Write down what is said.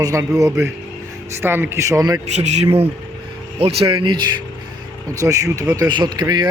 Można byłoby stan kiszonek przed zimą ocenić. Bo coś jutro też odkryję.